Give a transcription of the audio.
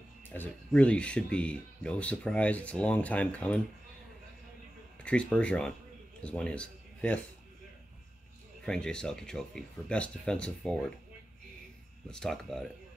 As it really should be no surprise, it's a long time coming. Patrice Bergeron has won his fifth Frank J. Selke Trophy for best defensive forward. Let's talk about it.